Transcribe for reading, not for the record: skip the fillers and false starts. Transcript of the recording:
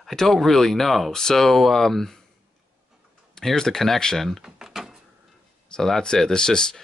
I don't really know. So here's the connection. So that's it. This just